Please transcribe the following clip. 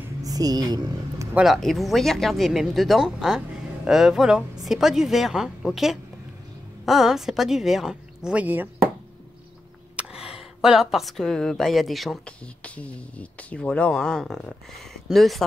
C'est... Voilà, et vous voyez, regardez, même dedans, hein, voilà, c'est pas du verre, hein, ok? Ah, hein, c'est pas du verre, hein, vous voyez, hein. Voilà, parce que, bah, il y a des gens qui voilà, hein, ne savent